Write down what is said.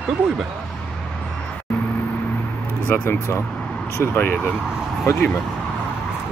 Próbujmy. Zatem co? 3, 2, 1. Wchodzimy.